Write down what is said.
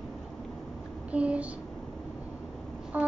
Gears.